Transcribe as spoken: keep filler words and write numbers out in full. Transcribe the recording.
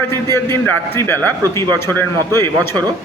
তৃতীয়ার দিন রাত্রিবেলা প্রতি বছরের মতো এবছরও।